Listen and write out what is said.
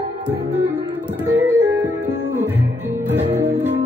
(no speech)